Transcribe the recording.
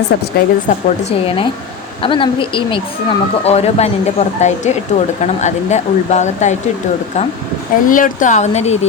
Subscribe ചെയ്ത് support ചെയ്യണേ. അപ്പോൾ നമുക്ക് ഈ മിക്സ് നമുക്ക് ഓരോ ബന്നിന്റെ പുറത്തായിട്ട് ഇട്ട് കൊടുക്കണം. അതിന്റെ ഉൾഭാഗത്തായിട്ട് ഇട്ട് കൊടുക്കാം. എല്ലായിടത്തും ആവുന്ന രീതിയിൽ.